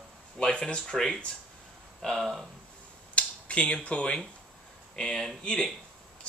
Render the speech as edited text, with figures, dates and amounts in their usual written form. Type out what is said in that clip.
Life in his crate, peeing and pooing, and eating.